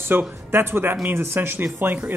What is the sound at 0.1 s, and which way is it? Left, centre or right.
Speech, right.